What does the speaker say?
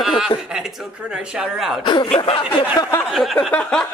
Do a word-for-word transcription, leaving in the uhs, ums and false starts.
And I told Corinna I'd shout her out.